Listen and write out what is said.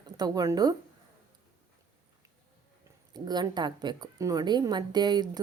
ತಗೊಂಡು ಗಂಟು ಹಾಕಬೇಕು. ನೋಡಿ, ಮಧ್ಯೆ ಇದ್ದು.